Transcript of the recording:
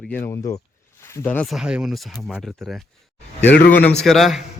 ಏನೋ ಒಂದು ಧನ ಸಹಾಯವನ್ನು ಸಹ ಮಾಡಿರ್ತಾರೆ. ಎಲ್ರಿಗೂ ನಮಸ್ಕಾರ.